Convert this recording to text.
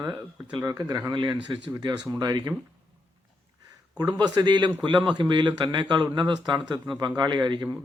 ചിലർക്ക് ഗ്രഹനില അനുസരിച്ച് വ്യത്യാസമുണ്ടായിരിക്കും. കുടുംബസ്ഥിതിയിലും കുലമഹിമയിലും തന്നേക്കാൾ ഉന്നത സ്ഥാനത്തെത്തുന്ന പങ്കാളിയായിരിക്കും.